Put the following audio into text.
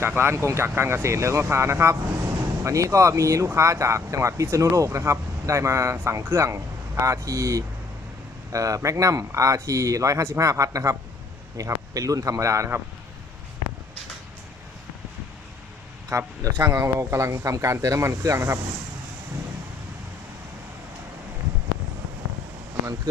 จากร้านกงจักรการเกษตรเลิงนกทานะครับ วันนี้ก็มีลูกค้าจากจังหวัดพิษณุโลกนะครับ ได้มาสั่งเครื่อง RT Magnum RT 155 พัดนะครับ นี่ครับเป็นรุ่นธรรมดานะครับ ครับเดี๋ยวช่างเรากำลังทำการเติมน้ำมันเครื่องนะครับ น้ำมันเค